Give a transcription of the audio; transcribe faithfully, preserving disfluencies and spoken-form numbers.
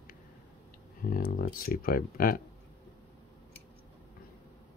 And let's see if I... Ah,